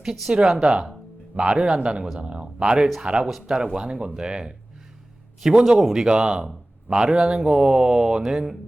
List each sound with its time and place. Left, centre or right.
0.0 s speech: centre
1.8 s speech: centre
2.7 s speech: centre
3.0 s speech: centre
5.8 s speech: centre